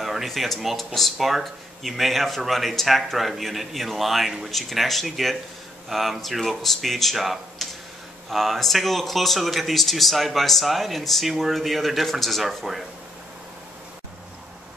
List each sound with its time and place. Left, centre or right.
0.0 s speech: centre